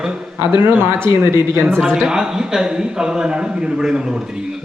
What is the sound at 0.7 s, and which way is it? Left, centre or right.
Speech, right.